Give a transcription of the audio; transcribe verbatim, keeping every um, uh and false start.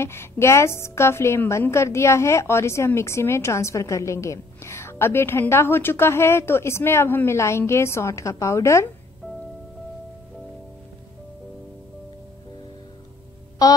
Gas का flame बंद कर दिया है और इसे हम मिक्सी में ट्रांसफ़र कर लेंगे। अब ये ठंडा हो चुका है तो इसमें अब हम मिलाएंगे सौंठ का पाउडर।